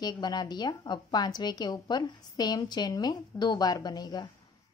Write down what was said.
एक बना दिया। अब पांचवे के ऊपर सेम चेन में 2 बार बनेगा।